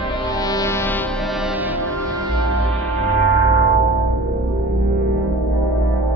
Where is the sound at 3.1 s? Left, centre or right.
Right.